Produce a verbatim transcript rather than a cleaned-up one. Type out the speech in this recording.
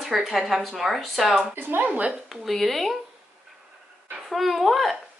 Hurt ten times more. So is my lip bleeding? From what?